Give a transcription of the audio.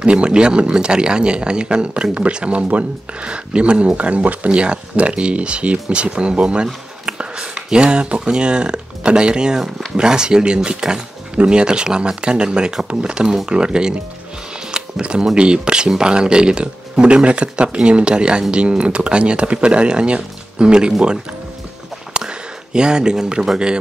Dia mencari Anya ya. Anya kan pergi bersama Bond. Dia menemukan bos penjahat dari si misi pengeboman. Ya pokoknya pada akhirnya berhasil dihentikan, dunia terselamatkan, dan mereka pun bertemu, keluarga ini bertemu di persimpangan kayak gitu. Kemudian mereka tetap ingin mencari anjing untuk Anya, tapi pada akhirnya Anya memilih Bond. Ya dengan berbagai